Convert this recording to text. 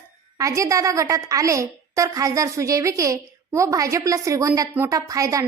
अजितदादा गटात आले तर खासदार सुजय विखे व भाजपला श्रीगोंद्यात मोठा फायदा.